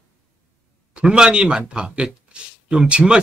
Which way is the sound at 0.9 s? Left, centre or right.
Right.